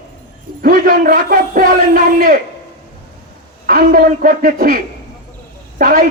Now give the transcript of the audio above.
দুজন রাঘব বোয়ালের নাম নিয়ে আন্দোলন করতেছি, তারাই।